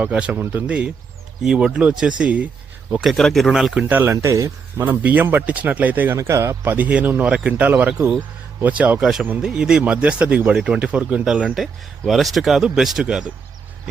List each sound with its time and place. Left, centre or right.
0.0 s speech: centre
1.5 s speech: centre
3.0 s speech: centre
3.8 s speech: right
4.1 s speech: right
4.8 s speech: right
6.1 s speech: right
6.7 s speech: right
9.4 s speech: centre
10.5 s speech: centre